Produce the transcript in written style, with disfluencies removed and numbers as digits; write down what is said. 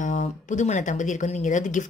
புதுமண தம்பதியருக்கு வந்து நீங்கள் ஏதாவது கிஃப்ட்.